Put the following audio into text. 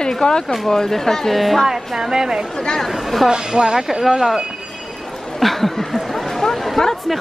כל הכבוד, איך את. וואי, את מהממת. וואי, רק, לא, לא. מה לעצמך?